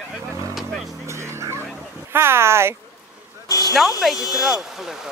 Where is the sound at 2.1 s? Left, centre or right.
Right.